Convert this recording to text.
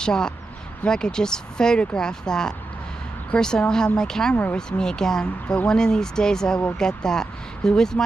Shot. If I could just photograph that. Of course, I don't have my camera with me again, but one of these days I will get that. With my